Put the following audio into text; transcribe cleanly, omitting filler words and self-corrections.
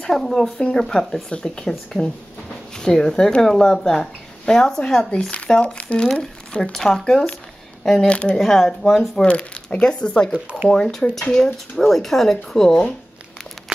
Have little finger puppets that the kids can do. They're going to love that. They also have these felt food for tacos, and it had one for, I guess it's like a corn tortilla. It's really kind of cool.